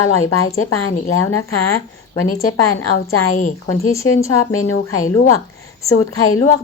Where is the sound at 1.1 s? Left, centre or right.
Left.